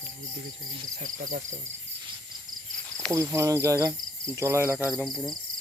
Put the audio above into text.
দেখেছো এখানটা 7টা 5টা, খুবই ভয়ানক জায়গা, জলা এলাকা একদম পুরো।